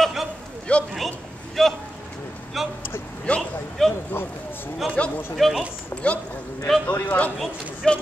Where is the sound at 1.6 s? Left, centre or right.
Centre.